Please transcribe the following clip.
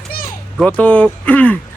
গত